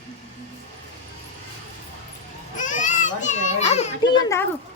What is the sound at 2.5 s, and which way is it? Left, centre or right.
Children playing, left.